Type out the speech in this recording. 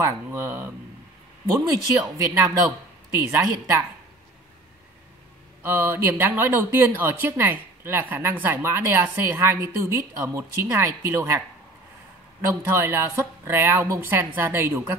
Khoảng 40 triệu Việt Nam đồng tỷ giá hiện tại. Điểm đáng nói đầu tiên ở chiếc này là khả năng giải mã DAC 24 bit ở 192 kHz, đồng thời là xuất Real bông sen ra đầy đủ các.